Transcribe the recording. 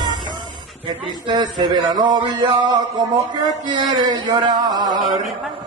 Qué triste se ve la novia, como que quiere llorar.